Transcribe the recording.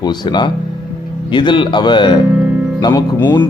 பூசினார். இதில் அவர் நமக்கு 3